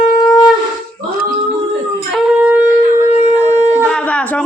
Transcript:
বাবা।